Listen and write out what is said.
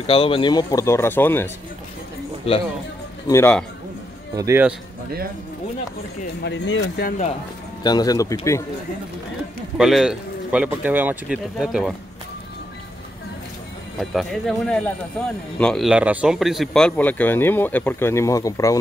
Mercado venimos por dos razones. Mira, buenos días. Una porque Marinillo se anda haciendo pipí. ¿Cuál es para que vea más chiquito? Este va. Ahí está. Esa es una de las razones. No, la razón principal por la que venimos es porque venimos a comprar